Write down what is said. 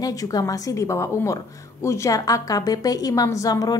Juga masih di bawah umur, ujar AKBP Imam Zamroni.